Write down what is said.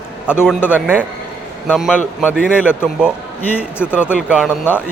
അതുകൊണ്ട് തന്നെ നമ്മൾ മദീനയിലെത്തുമ്പോൾ ഈ ചിത്രത്തിൽ കാണുന്ന